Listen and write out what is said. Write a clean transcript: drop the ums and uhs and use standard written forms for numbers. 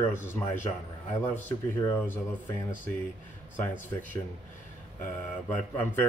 Is my genre. I love superheroes. I love fantasy, science fiction. But I'm very